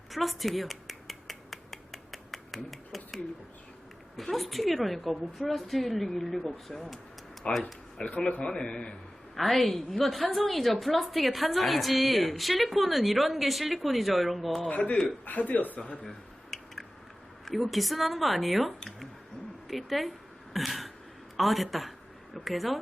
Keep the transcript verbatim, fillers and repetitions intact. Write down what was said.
플라스틱이요. 아니, 플라스틱일 리가 없지. 플라스틱이라니까 뭐 플라스틱일 리가 없어요. 아이, 알캉말캉하네. 아이, 이건 탄성이죠. 플라스틱의 탄성이지. 아, 실리콘은 이런 게 실리콘이죠. 이런 거. 하드, 하드였어, 하드. 이거 기스 나는 거 아니에요? 낄 때? 아, 됐다. 이렇게 해서.